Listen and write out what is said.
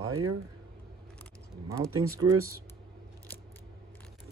Wire, some mounting screws.